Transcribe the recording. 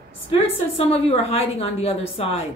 Spirit said some of you are hiding on the other side.